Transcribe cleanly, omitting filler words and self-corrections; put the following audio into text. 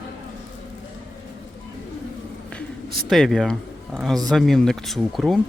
Стевія, замінник цукру.